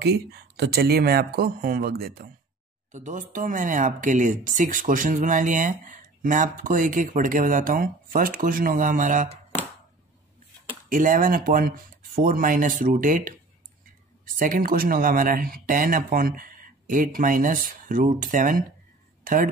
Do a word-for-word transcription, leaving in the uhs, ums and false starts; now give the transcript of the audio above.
की। तो चलिए मैं आपको होमवर्क देता हूँ। तो दोस्तों मैंने आपके लिए सिक्स क्वेश्चंस बना लिए हैं, मैं आपको एक एक पढ़ के बताता हूँ। फर्स्ट क्वेश्चन होगा हमारा eleven upon four minus root eight. Second question होगा हमारा ten upon eight minus root seven. Third.